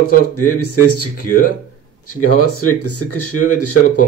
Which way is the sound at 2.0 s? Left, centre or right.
Left.